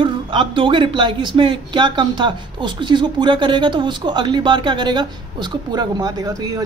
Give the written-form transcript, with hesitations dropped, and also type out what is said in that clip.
आप दोगे रिप्लाई कि इसमें क्या कम था, तो उसको चीज़ को पूरा करेगा, तो वो उसको अगली बार क्या करेगा, उसको पूरा घुमा देगा। तो ये।